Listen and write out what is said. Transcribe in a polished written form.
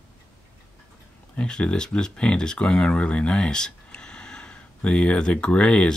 Actually, this paint is going on really nice. The gray is